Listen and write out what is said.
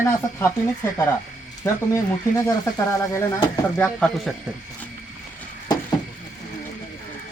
ना असं थापीनेच हे करा. जर तुम्ही मुठीने जर असं करायला गेलं ना तर बॅग फाटू शकते.